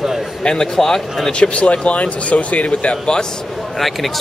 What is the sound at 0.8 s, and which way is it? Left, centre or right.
Speech, centre.